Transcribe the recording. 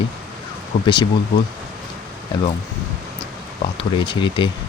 খুব বেশি বুলবুল এবং পাথুরে ঝিরিতে।